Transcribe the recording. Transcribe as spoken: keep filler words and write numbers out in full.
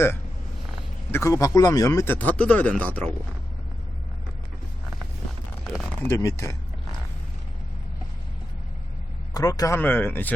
근데 그거 바꾸려면 옆 밑에 다 뜯어야 된다 하더라고. 핸들 밑에. 그렇게 하면 이제.